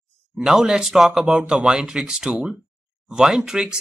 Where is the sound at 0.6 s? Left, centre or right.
Centre.